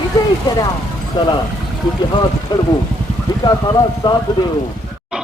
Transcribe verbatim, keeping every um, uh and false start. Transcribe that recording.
विजयी करा. चला, इतिहास घडवू, विकासाला साथ देऊ.